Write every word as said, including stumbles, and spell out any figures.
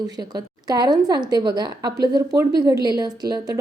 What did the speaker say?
शकत. कारण सांगते बघा, आपलं जर पोट बिघडलेलं असलं तर.